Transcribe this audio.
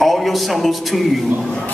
All your symbols to you.